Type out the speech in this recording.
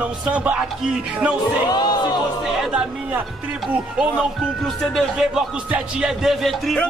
Não samba aqui, não sei se você é da minha tribo ou não cumpre o CDV, bloco 7 é DV tribo.